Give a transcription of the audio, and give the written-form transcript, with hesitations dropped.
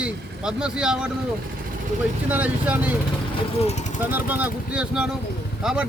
పద్మశ్రీ అవార్డును ఇచ్చిందనే విషయాన్ని మీకు సందర్భంగా గుర్తు చేస్తున్నాను. కాబట్టి.